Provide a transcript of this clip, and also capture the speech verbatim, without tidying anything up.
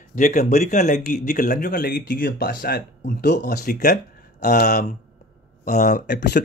Dia akan berikan lagi, dia akan lanjutkan lagi tiga empat saat untuk memastikan um, uh, episod.